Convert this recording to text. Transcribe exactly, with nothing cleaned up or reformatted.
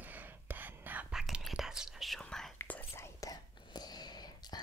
Dann äh, packen wir das schon mal zur Seite.